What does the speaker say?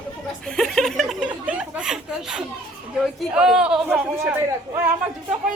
Focus করতে আসছি যে ওই কি করে, তোমরা শুধু সেটাই রাখো। ওই আমার জুতো কই?